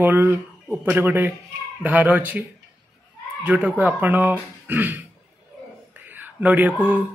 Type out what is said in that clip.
Whole ଉପରେ ଗୋଟେ ଧାର ଅଛି, ଯେଉଁଟାକୁ ଆପଣ ନଡ଼ିଆକୁ।